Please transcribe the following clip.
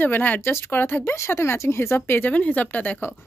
যাবেন, হ্যাঁ, অ্যাডজাস্ট করা থাকবে, সাথে ম্যাচিং হিজাব পেয়ে যাবেন। হিজাবটা দেখাও।